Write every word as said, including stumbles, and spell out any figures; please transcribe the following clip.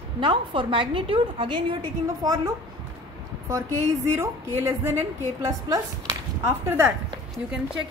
Now for magnitude, again you are taking a for loop. For k is zero, k less than n, k plus plus. After that you can check.